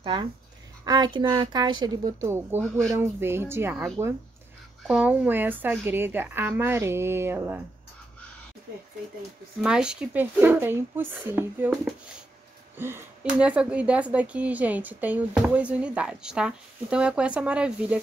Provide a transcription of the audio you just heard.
Tá? Ah, aqui na caixa ele botou gorgurão verde água com essa grega amarela. Perfeita é impossível. Mais que perfeita é impossível. E dessa daqui, gente, tenho duas unidades, tá? Então, é com essa maravilha.